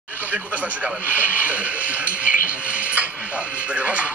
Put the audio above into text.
W wieku też tak sięgałem. Nagrywasz?